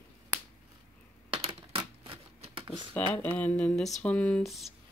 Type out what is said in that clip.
That's that. And then this one's